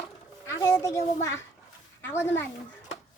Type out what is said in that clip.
Akin na tingin mo ba? Ako naman.